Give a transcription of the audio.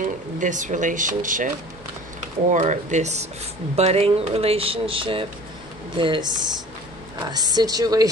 This relationship or this budding relationship, this situation.